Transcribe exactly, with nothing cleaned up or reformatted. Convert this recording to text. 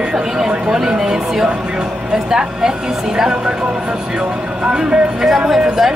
Aquí en el Polinesio. Está exquisita. Mm, vamos a disfrutar.